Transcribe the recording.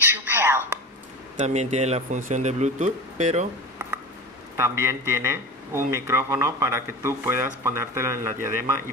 También tiene la función de Bluetooth, pero también tiene un micrófono para que tú puedas ponértelo en la diadema y